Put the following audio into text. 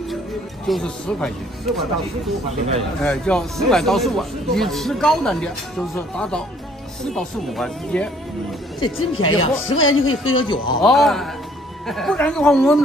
就是10块钱， 10块到15块钱。哎，叫10块到15，你吃高档的，就是达到10到15块之间。这真便宜啊，10块钱就可以喝一酒啊！哦，不然的话，我们。